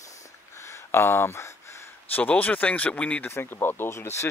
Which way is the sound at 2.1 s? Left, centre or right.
Left.